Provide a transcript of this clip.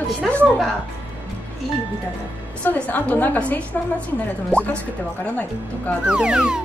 しない方がいいみたいな。そうです。あと、なんか政治の話になると難しくてわからないとか、どうでもいい。